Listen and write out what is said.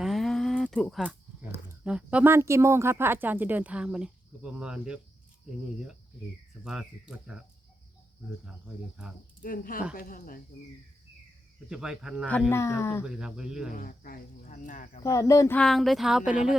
าธุค่ะ เนาะประมาณกี่โมงคะพระอาจารย์จะเดินทางมาเนี่ย ก็ประมาณเดี๋ยวไอ้นี่เดี๋ยวไอ้สบายสุดก็จะเดินทางค่อยเดินทาง เดินทางไปทางไหนกัน ก็จะไปพันนา พันนา เราต้องไปเดินทางไปเรื่อย ไกลทางไหน ก็เดินทางโดยเท้าไปเรื่อยๆ